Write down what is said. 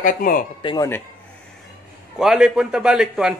Kat mo, tengok ni. Kuali pun terbalik, tuan.